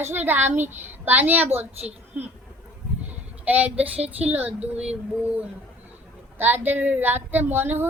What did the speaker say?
আসলে এটা আমি বানিয়ে বলছি। এক দেশে ছিল দুই বোন। তাদের রাতে মনে।